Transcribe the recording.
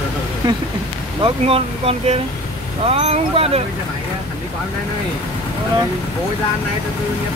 Đó, ngon con kia. Đó, không qua được. Đi qua đây này. Bối ra này từ từ.